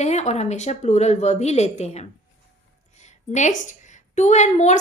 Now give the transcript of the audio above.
हैं और हमेशा प्लूरल वर्ब ही लेते हैं। Next, two and more.